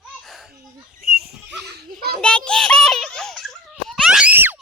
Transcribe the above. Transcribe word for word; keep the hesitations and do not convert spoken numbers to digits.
দেখেন।